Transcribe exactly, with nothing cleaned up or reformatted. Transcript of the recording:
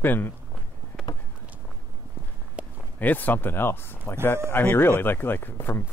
Been, it's something else like that. I mean, really, like, like from.